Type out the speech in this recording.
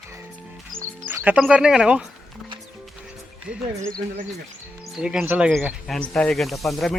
खत्म करने का ना वो? हो जाएगा, 1 घंटा लगेगा. 1 घंटा लगेगा, घंटा, 1 घंटा 15 मिनट.